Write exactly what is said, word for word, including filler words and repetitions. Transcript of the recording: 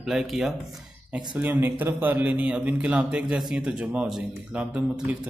Multiply किया, x वाली हमने एक तरफ कर लेनी है। अब इनकी अलामतें एक जैसी हैं तो जमा हो जाएंगी, अलामतें मुख्तलिफ। तो।